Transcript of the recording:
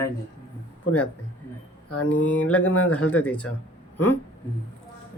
नाही. पुण्यात नाही. नाही. आणि लग्न झालं होतं त्याचं, हं? हं.